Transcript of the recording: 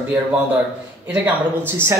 Deer mother, এটাকে আমরা বলছি।